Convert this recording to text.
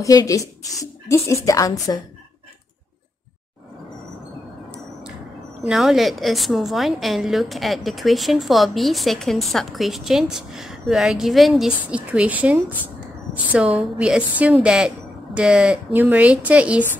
Here this is the answer. Now let us move on and look at the question 4b, second sub-question. We are given these equations, so we assume that the numerator is